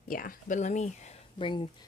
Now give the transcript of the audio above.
Yeah, but let me bring